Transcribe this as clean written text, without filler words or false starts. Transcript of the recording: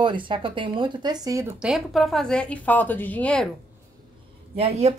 Já que eu tenho muito tecido, tempo para fazer e falta de dinheiro. E aí eu